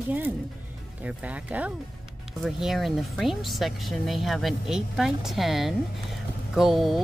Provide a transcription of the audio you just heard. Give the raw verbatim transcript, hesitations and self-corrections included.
Again, they're back out. Over here in the frame section, they have an eight by ten gold.